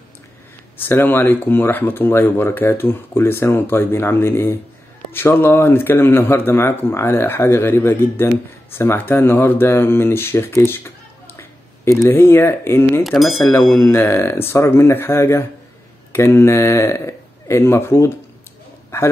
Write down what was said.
السلام عليكم ورحمة الله وبركاته. كل سنة وأنتم طيبين، عاملين إيه؟ ان شاء الله هنتكلم النهاردة معاكم على حاجة غريبة جدا سمعتها النهاردة من الشيخ كشك، اللي هي ان انت مثلا لو انسرق منك حاجة كان المفروض.